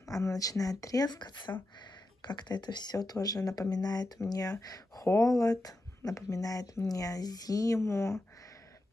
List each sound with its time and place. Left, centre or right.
0.0 s speech: left
4.2 s speech: left
5.0 s speech: left
7.8 s speech: left